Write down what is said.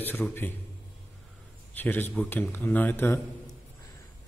Рупий через Booking. Но это.